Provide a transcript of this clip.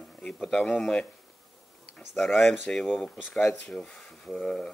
И потому мы стараемся его выпускать в